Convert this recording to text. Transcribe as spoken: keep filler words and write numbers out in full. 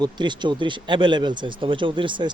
বত্রিশ চৌত্রিশ available size, তবে চৌত্রিশ সাইজ।